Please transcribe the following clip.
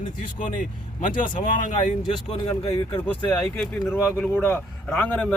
తీసుకొని మంచిగా సమానంగా చేసుకొని కనుక ఇక్కడికి వస్తే ఐకేపీ నిర్వాహకులు కూడా రాగానే.